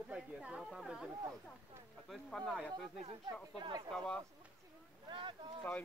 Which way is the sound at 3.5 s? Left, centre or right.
Right.